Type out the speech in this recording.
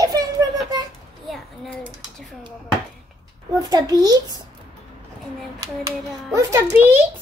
Different rubber band? Yeah, another different rubber band. With the beads? And then put it on. With the beads?